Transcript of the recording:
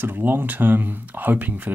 Sort of long-term hoping for the